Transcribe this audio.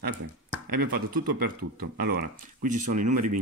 Ok, abbiamo fatto tutto per tutto. Allora, qui ci sono i numeri.